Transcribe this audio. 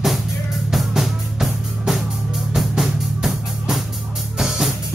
(no speech)